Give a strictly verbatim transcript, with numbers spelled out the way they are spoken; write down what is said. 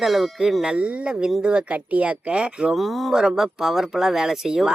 அளவுக்கு நல்ல விந்துவை கட்டியாக்க ரொம்ப ரொம்ப பவர்ஃபுல்லா வேலை செய்யும்.